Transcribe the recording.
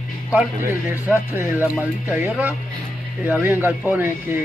Parte del desastre de la maldita guerra, habían galpones que